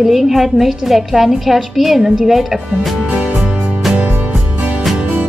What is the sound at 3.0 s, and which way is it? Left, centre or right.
Music, right.